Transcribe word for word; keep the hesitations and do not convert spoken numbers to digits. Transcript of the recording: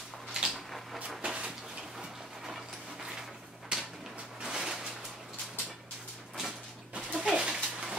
Stop it.